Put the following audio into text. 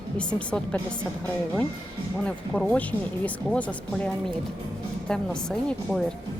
850 гривень. Вони вкорочені і віскоза з поліамід. Темно-синій колір.